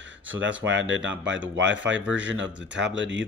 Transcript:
So that's why I did not buy the Wi-Fi version of the tablet either.